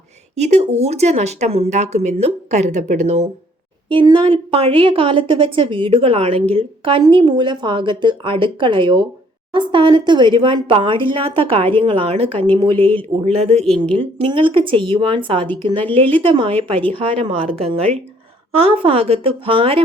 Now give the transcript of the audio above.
ഇത് ഊർജ നഷ്ടമുണ്ടാക്കുമെന്നും കരുതപ്പെടുന്നു. എന്നാൽ പഴയ കാലത്ത് വെച്ച വീടുകളാണെങ്കിൽ കന്നിമൂല ഭാഗത്ത് അടുക്കളയോ ആ സ്ഥാനത്ത് വരുവാൻ പാടില്ലാത്ത കാര്യങ്ങളാണ് കന്നിമൂലയിൽ ഉള്ളത് എങ്കിൽ നിങ്ങൾക്ക് ചെയ്യുവാൻ സാധിക്കുന്ന ലളിതമായ പരിഹാര മാർഗങ്ങൾ: ആ ഭാഗത്ത് ഭാരം.